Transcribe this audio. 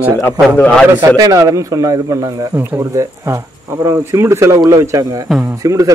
அப்புறம் சட்டைநாதன் சொன்னா இது பண்ணாங்க ஒரு. அப்புறம் சிமெண்ட் சிலை உள்ள வச்சாங்க. சிமெண்ட்.